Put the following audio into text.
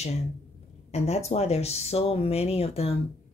And that's why there's so many of them.